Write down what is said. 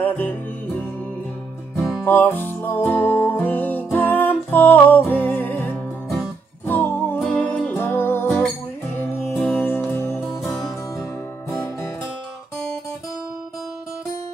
I do. For slowly I'm falling more in love with you.